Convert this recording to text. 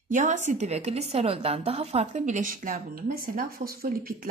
Yağ asidi ve gliserolden daha farklı bileşikler bulunur. Mesela fosfolipidler.